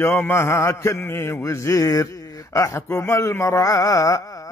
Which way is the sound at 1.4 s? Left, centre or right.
Left.